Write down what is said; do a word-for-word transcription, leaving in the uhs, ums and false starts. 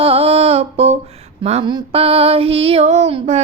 મમ પાહિ ઓમ.